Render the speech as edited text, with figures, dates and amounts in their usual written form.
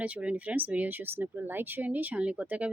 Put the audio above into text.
చూడండి friends. Video చూస్తున్నప్పుడు like చేయండి. ఛానల్ని కొత్తగా.